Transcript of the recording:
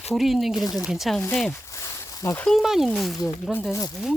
돌이 있는 길은 좀 괜찮은데 막 흙만 있는 길 이런 데는.